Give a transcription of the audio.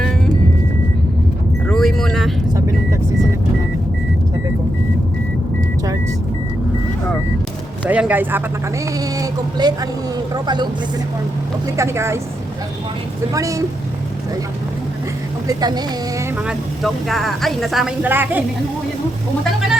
Rui muna. Sabi ng taxi, sinakyan namin. Sabi ko, charge. Oh. So ayan guys, apat na kami. Complete ang Tropa Looks. Complete uniform. Complete kami guys. Good morning. So, ayan. Complete kami, mga dongga. Ay, nasama yung lalaki. May ano, yan oh. Oh, magtanong ka na!